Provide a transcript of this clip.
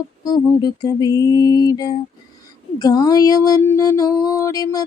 ತಪ್ಪು ಹುಡುಕಬೇಡ. ಗಾಯವನ್ನು ನೋಡಿ.